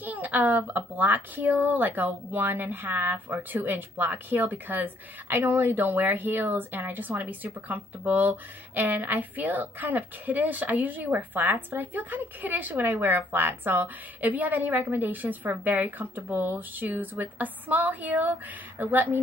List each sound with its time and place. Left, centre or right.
0.0 s speech: right